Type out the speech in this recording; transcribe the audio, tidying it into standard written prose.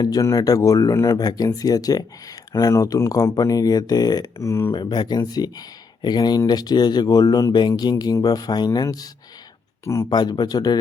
জন্য এটা গোল্ড লোনের ভ্যাকেন্সি আছে। একটা নতুন কোম্পানির ইয়েতে ভ্যাকেন্সি। এখানে ইন্ডাস্ট্রি আছে gold loan, banking কিংবা ফাইন্যান্স। 5 বছরের।